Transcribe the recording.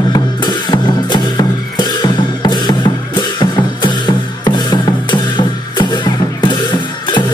(no speech)